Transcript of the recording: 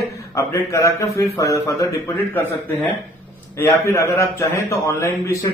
Update कराकर फिर further deposit कर सकते हैं, या फिर अगर आप चाहें तो ऑनलाइन भी इसे।